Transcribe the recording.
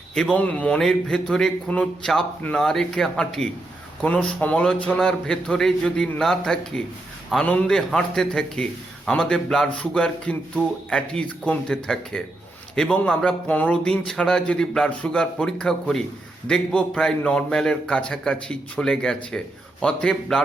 এবং মনের ভেতরে কোনো চাপ না রেখে হাঁটি, কোনো সমালোচনার ভেতরে যদি না থাকি, আনন্দে হাঁটতে থাকি, আমাদের ব্লাড সুগার কিন্তু অ্যাটিজ কমতে থাকে। এবং আমরা 15 দিন ছাড়া যদি ব্লাড সুগার পরীক্ষা করি, দেখব প্রায় নর্মালের কাছাকাছি চলে গেছে। অতএব ব্লাড